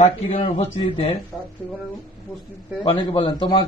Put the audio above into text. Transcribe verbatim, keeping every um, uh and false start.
সাক্ষীগণের উপস্থিতিতে সাক্ষীগণের উপস্থিতিতে অনেকে বলেন তোমাকে।